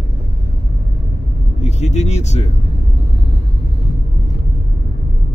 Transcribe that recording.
Их единицы.